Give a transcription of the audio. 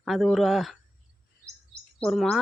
அது ஒரு.